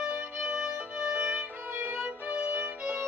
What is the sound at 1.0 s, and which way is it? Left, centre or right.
Music, centre.